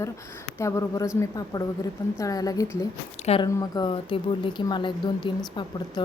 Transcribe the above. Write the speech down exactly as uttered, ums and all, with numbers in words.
त्याबरोबरच मी पापड वगैरे पण तळायला घेतले, कारण मग ते बोलले की मला एक दोन तीनच पापड तळ.